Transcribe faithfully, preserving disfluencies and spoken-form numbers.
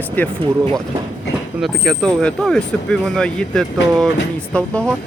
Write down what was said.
Везти фуру. От. Воно таке довге-довге, собі воно їде до міста одного.